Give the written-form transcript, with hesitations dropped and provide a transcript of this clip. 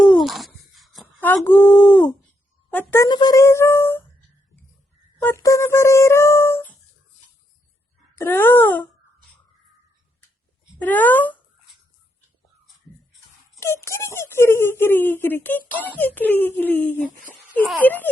അഗു വർത്താനം പറയരോ, വർത്താനം പറയരോ, raw raw കിക്കിരി കിക്കിരി കിക്കിരി കിക്കിരി കിക്കിരി കിക്കിരി കിക്കിരി കിക്കിരി.